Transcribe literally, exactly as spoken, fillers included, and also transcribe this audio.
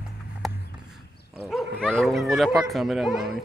Ó, agora eu não vou olhar pra câmera não, hein.